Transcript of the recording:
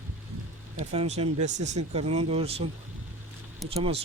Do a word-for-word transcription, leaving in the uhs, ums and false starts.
Efendim sen beslesin, karnını doyursun. Hiç olmazsa.